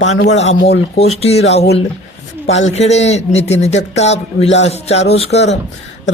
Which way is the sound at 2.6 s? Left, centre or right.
Left.